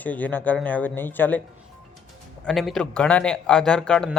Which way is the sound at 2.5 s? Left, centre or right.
Centre.